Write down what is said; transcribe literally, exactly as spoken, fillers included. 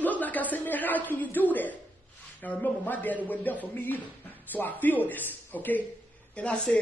Look like I said, man, how can you do that? Now remember, my daddy wasn't there for me either. So I feel this, okay? And I said,